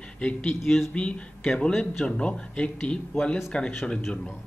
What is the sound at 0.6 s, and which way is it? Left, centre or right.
Speech, centre.